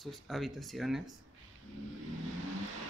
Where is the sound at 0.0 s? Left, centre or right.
Centre.